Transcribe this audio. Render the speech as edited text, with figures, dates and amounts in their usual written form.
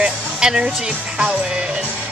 Energy, power, and